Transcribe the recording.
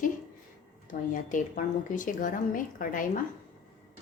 તો અહીંયા તેલ પણ મૂક્યું છે ગરમ મેં કઢાઈમાં.